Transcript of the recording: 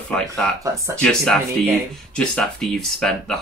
Like that. That's such a good mini game. Just after you've spent the